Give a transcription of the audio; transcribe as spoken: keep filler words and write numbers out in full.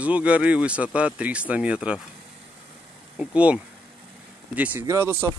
Внизу горы высота триста метров. Уклон десять градусов.